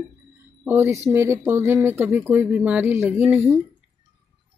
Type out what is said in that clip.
और इस मेरे पौधे में कभी कोई बीमारी लगी नहीं।